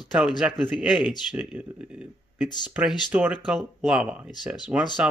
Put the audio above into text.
Tell exactly the age. It's prehistorical lava, it says.